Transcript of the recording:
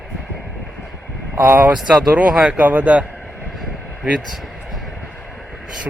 А ось ця дорога, яка веде від